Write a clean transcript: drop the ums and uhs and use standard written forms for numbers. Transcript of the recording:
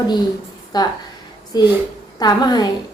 ดีก็ สิตามมาให้